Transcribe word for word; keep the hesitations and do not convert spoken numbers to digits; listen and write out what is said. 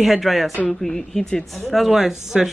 Hair dryer so we could heat it. That's why I searched.